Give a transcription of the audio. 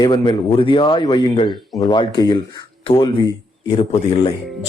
தேவன் மேல் உறுதியாய் வையுங்கள். உங்கள் வாழ்க்கையில் தோல்வி இருப்பது இல்லை.